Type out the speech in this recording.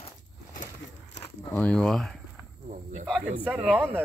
Anyway. You fucking set it on there.